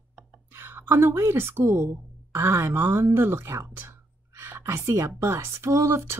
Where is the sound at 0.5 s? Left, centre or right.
Right.